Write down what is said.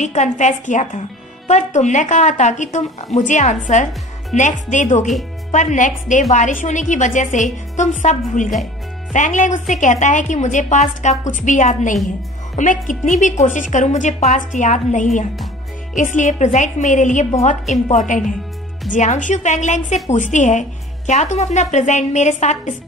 Confess किया था, पर तुमने कहा था कि तुम मुझे answer next day दोगे, पर नेक्स्ट डे बारिश होने की वजह से तुम सब भूल गए। फैंगलैंग उससे कहता है कि मुझे पास्ट का कुछ भी याद नहीं है और मैं कितनी भी कोशिश करूं मुझे पास्ट याद नहीं आता, इसलिए प्रेजेंट मेरे लिए बहुत इंपॉर्टेंट है। जियांगशु फैंगलैंग से पूछती है, क्या तुम अपना प्रेजेंट मेरे साथ